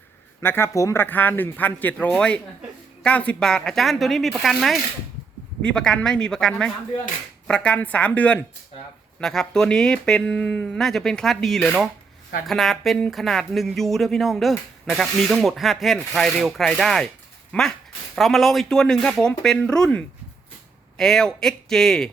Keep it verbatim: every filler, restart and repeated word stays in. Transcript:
นะครับผมราคา พันเจ็ดร้อยเก้าสิบ บาท อาจารย์ตัวนี้มีประกันไหม มีประกันไหมมีประกันไหม สามเดือน ประกัน สาม เดือน ครับ นะครับ ตัวนี้เป็นน่าจะเป็น Class D เลยเนาะ ขนาดเป็นขนาด หนึ่ง ยู เด้อพี่น้องเด้อนะครับ มีทั้งหมด ห้า แท่นใครเร็วใครได้ มา เรามาลองอีกตัวหนึ่งครับผมเป็นรุ่น แอล เอ็กซ์ เจ